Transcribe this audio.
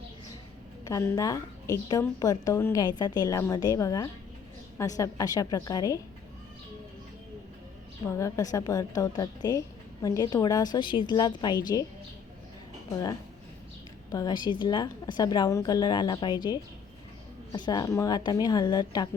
कांदा एकदम परतवून घ्यायचा तेलामध्ये. बघा अशा प्रकारे बघा कसा परतवतात ते, म्हणजे थोडा असं शिजलाच पाहिजे. बघा बघा शिजला, असा ब्राऊन कलर आला पाहिजे असा. मग आता मी हळद टाकणार.